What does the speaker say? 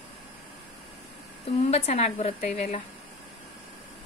ತುಂಬ ಚೆನ್ನಾಗಿ ಬರುತ್ತೆ ಇವೆಲ್ಲ.